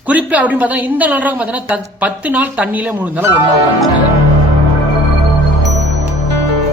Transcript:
குறிப்பு அப்படின்னு பார்த்தா இந்த நெல் ரகம் பார்த்தீங்கன்னா 10 நாள் தண்ணியிலே முழுந்தாலும் ஒன்றாகாதுங்க.